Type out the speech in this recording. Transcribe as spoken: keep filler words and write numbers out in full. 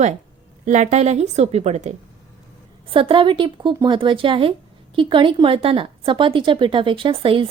लाटायलाही सोपी पडते. सतरावी टीप खूप महत्त्वाची आहे की कणिक मळताना चपातीच्या पिठापेक्षा सैल.